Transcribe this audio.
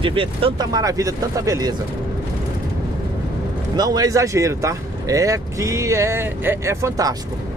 De ver tanta maravilha, tanta beleza. Não é exagero, tá? É que é fantástico.